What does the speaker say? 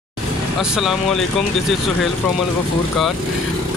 Assalamualaikum, this is Suhail from Al Ghafoor Car.